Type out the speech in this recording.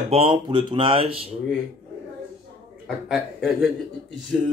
Bon pour le tournage. Oui.